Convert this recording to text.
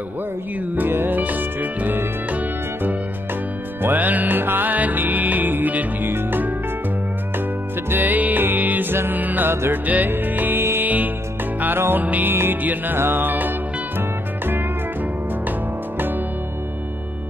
Were you yesterday when I needed you? Today's another day. I don't need you now.